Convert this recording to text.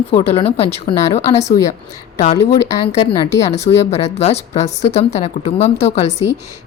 ఫోటోలను పంచుకున్నారు అనసూయ. టాలీవుడ్ యాంకర్ నటి అనసూయ భరద్వాజ్ ప్రస్తుతం తన కుటుంబంతో కలిసి